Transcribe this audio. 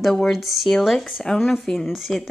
The word Seelix. I don't know if you can see it.